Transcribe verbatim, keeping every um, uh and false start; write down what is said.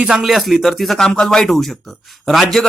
चांगली असली तर तिचं कामकाज वाईट होऊ शकतं. राज्य.